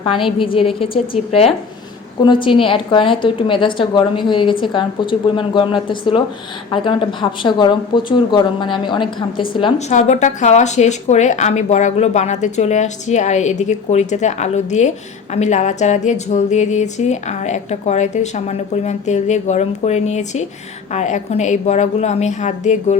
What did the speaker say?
পানি ভিজিয়ে রেখেছে চিপড়ায়া, কোনো চিনি অ্যাড করে নাই। তো একটু মেজাজটা গরমই হয়ে গেছে, কারণ প্রচুর পরিমাণ গরম লাগতেছিলো, আর কারণ একটা ভাবসা গরম, প্রচুর গরম, মানে আমি অনেক ঘামতেছিলাম। শরবতটা খাওয়া শেষ করে আমি বড়াগুলো বানাতে চলে আসছি। আর এদিকে কলিজাতে আলু দিয়ে আমি লালাচাড়া দিয়ে ঝোল দিয়ে দিয়েছি, আর একটা কড়াইতে সামান্য পরিমাণ তেল দিয়ে গরম করে নিয়েছি। আর এখন এই বড়াগুলো আমি হাত দিয়ে গোল